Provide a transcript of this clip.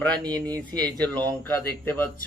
আমরা নিয়ে নিয়েছি এই যে লঙ্কা দেখতে পাচ্ছ।